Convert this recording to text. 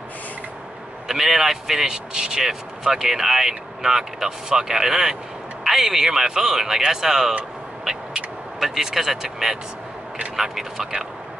The minute I finished shift, fucking I knocked the fuck out. And then I didn't even hear my phone. Like, that's how, like, but it's because I took meds, because it knocked me the fuck out.